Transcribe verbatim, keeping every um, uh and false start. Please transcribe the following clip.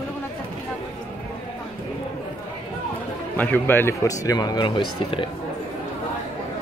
Ma i più belli forse rimangono questi tre.